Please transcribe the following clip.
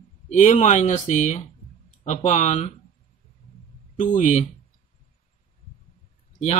A minus a upon 2a। यहाँ।